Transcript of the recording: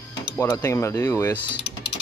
What I think I'm gonna do is